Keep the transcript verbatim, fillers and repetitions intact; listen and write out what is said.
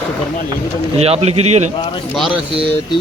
हे आपले किती गेले? बाराशे.